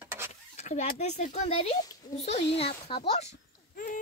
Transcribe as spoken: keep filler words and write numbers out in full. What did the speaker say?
خب سکن داری؟ سو این خباش.